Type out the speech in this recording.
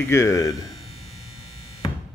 Good.